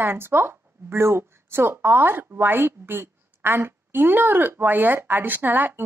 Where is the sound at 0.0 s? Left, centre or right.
Right.